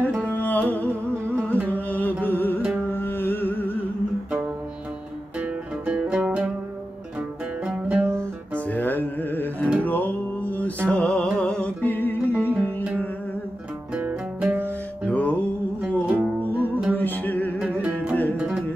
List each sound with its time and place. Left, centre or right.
0.2 s music: centre
1.3 s carnatic music: right
1.7 s music: left
5.4 s music: centre
7.6 s music: centre
8.0 s music: right
8.6 s music: left
13.9 s music: centre
15.0 s music: left
15.8 s music: centre
16.9 s music: left
17.6 s music: right